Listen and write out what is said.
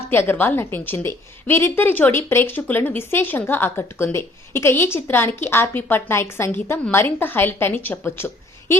అగర్వాల్ నటించింది. వీరిద్దరి జోడీ ప్రేక్షకులను విశేషంగా ఆకట్టుకుంది. ఇక ఈ చిత్రానికి ఆర్పి పట్నాయక్ సంగీతం మరింత హైలైట్ అని చెప్పొచ్చు. ఈ